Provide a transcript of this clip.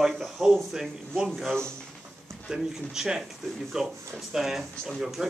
Write the whole thing in one go, then you can check that you've got what's there on your